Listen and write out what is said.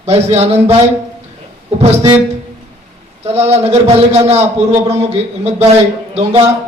ભાઈ શ્રી આનંદભાઈ, ઉપસ્થિત ચલાલા નગરપાલિકાના પૂર્વ પ્રમુખ હિંમતભાઈ દોંગા.